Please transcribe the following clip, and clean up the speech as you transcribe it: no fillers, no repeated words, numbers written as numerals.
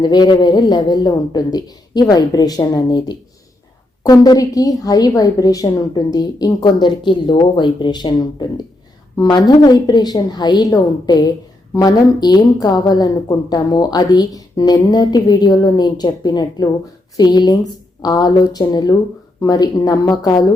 వేరే వేరే లెవెల్లో ఉంటుంది ఈ వైబ్రేషన్ అనేది. కొందరికి హై వైబ్రేషన్ ఉంటుంది, ఇంకొందరికి లో వైబ్రేషన్ ఉంటుంది. మన వైబ్రేషన్ హైలో ఉంటే మనం ఏం కావాలనుకుంటామో అది నిన్నటి వీడియోలో నేను చెప్పినట్లు ఫీలింగ్స్, ఆలోచనలు, మరి నమ్మకాలు.